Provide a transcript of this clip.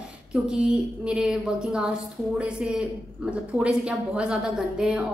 क्योंकि मेरे working hours थोड़े से, मतलब थोड़े से क्या, बहुत ज़्यादा गंदे हैं।